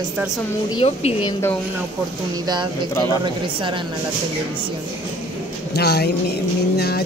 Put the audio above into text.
Tarso murió pidiendo una oportunidad de que lo regresaran a la televisión. Ay, mi.